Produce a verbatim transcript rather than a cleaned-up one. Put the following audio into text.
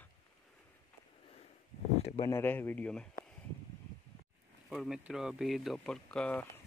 तो बने रहे वीडियो में। और मित्रों अभी दोपहर का।